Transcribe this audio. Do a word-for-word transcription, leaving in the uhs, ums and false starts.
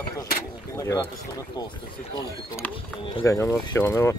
Тоже виноград, если только толстый, если тонкий, то лучше, конечно. Глянь, он вообще, он его...